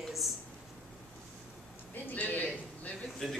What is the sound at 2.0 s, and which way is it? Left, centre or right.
Speech, left.